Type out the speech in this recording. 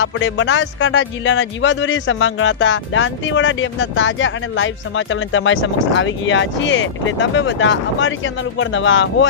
આપણે બનાસકાંઠા જિલ્લાના જીવાદોરી સમાન ગણાતા દાંતીવાડા ડેમના તાજા અને લાઈવ સમાચાર લઈને તમારી સમક્ષ આવી ગયા છીએ. એટલે તમે બધા અમારી ચેનલ ઉપર નવા હોય.